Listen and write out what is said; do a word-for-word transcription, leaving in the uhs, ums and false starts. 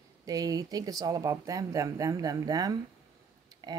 They think it's all about them, them, them, them, them.